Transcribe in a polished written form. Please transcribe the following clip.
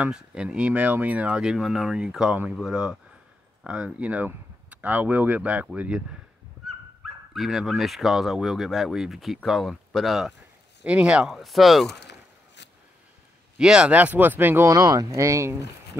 And email me, and I'll give you my number and you can call me. But I will get back with you. Even if I miss your calls, I will get back with you if you keep calling. But anyhow, so yeah, that's what's been going on. Ain't